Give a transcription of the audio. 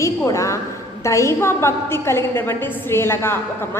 కూడా దైవ భక్తి కలిగినటువంటి స్త్రీలుగా ఒక.